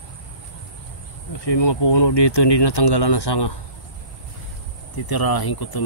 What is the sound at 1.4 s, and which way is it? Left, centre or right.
Speech, left.